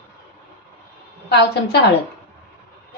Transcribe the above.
पाव चमचा हळद.